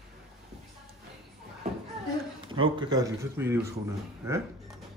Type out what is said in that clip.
Oh, kijk uit, lieverd, met je nieuwe schoenen. Hè?